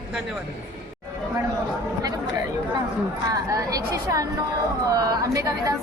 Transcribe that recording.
धन्यवाद. 196 आंबेगाव विधानसभा.